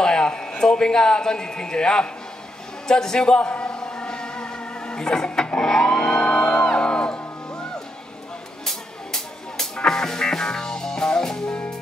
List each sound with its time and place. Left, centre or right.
0.0 s a man's voice: centre
3.3 s music: left
8.6 s music: centre